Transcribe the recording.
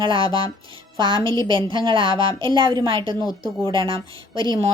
ആവാം, ഫാമിലി ബന്ധങ്ങളാവാം, എല്ലാവരുമായിട്ടൊന്ന് ഒത്തുകൂടണം, ഒരു.